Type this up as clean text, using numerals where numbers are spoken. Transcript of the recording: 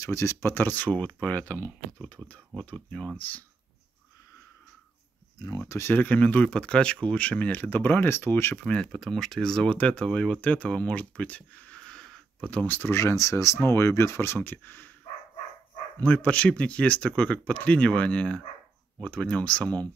Вот здесь по торцу, вот поэтому. Вот тут нюанс. Вот. То есть я рекомендую подкачку лучше менять. Если добрались, то лучше поменять, потому что из-за вот этого и вот этого может быть потом струженция снова и убьет форсунки. Ну и подшипник есть такой, как подклинивание, вот в нем самом.